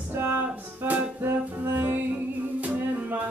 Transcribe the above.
Stops, but the flame in my.